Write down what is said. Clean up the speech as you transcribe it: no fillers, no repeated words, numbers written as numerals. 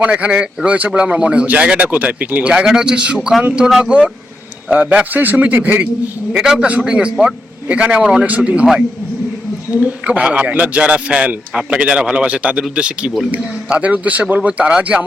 এখানে রয়েছে বলে আমার মনে হচ্ছে। জায়গাটা কোথায় পিকনিক? জায়গাটা হচ্ছে সুকান্তনগর ব্যবসায়ী সমিতি ভেরি। এটাও একটা শুটিং স্পট, এখানে আমার অনেক শুটিং হয়। খুব ভালো জায়গা। আপনার যারা ফ্যান, আপনাকে যারা ভালোবাসে, তাদের উদ্দেশ্যে কি বলবেন? তাদের উদ্দেশ্যে বলবো, তারা যে